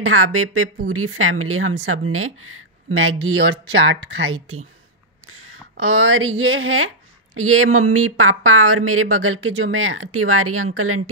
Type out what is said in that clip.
ढाबे पे पूरी फैमिली हम सब ने मैगी और चाट खाई थी। और ये है, ये मम्मी पापा और मेरे बगल के जो मैं तिवारी अंकल आंटी।